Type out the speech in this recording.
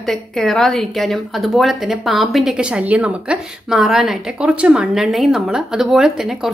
കയറാതിരിക്കാനും അതുപോലെ തന്നെ പാമ്പിന്റെയൊക്കെ ശല്യം നമുക്ക് മാറാനായിട്ട് കുറച്ച് മണ്ണെണ്ണയും നമ്മൾ അതുപോലെ തന്നെ.